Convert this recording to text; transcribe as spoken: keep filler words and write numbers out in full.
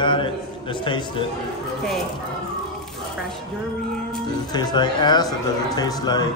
Got it. Let's taste it. Okay. Fresh durian. Does it taste like ass or does it taste like